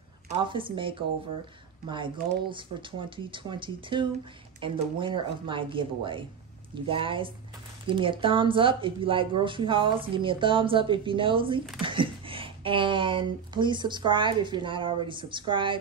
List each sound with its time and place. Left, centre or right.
0.3 s speech: centre